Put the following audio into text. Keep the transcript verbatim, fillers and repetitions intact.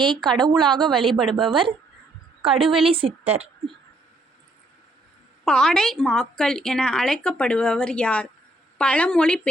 கடவுளாக வழிபடுபவர் கடுவெளி சித்தர். பாடை மாக்கள் என அழைக்கப்படுபவர் யார்? பழமொழி.